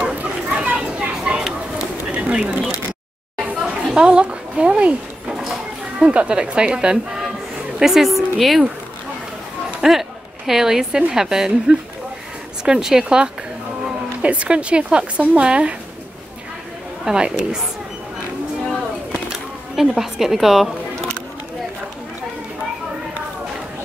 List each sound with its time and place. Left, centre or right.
0.1 s a sound: right
1.3 s a sound: right
2.1 s bird: right
3.7 s a sound: right
4.0 s a woman's voice: right
5.9 s a woman's voice: right
7.8 s a woman's voice: centre
9.8 s a woman's voice: centre
14.2 s a woman's voice: right
17.0 s a woman's voice: centre
19.9 s a woman's voice: centre